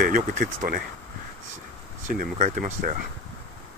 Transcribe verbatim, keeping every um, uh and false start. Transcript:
よく鉄とね、新年迎えてましたよ。